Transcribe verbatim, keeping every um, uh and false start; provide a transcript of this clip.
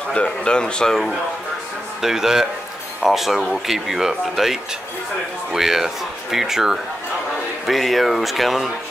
done so, do that. Also, we'll keep you up to date with future videos coming.